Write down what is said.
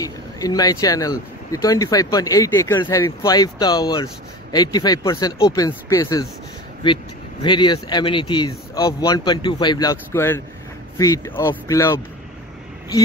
In my channel, the 25.8 acres having 5 towers, 85% open spaces with various amenities of 1.25 lakh square feet of club.